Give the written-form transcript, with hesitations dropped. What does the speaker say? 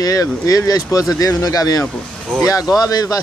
Ele e a esposa dele no garimpo. Foi. E agora ele vai